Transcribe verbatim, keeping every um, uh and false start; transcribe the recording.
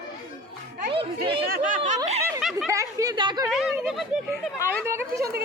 দেখি দেখো, আমি তোমাকে পিছন থেকে।